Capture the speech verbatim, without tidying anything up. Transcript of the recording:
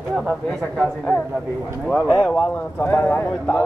Nessa casa aí da, da verde, né? É, o Alan trabalha lá no oitavo.